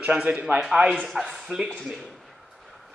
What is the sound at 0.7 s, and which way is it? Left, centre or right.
A man's voice, centre.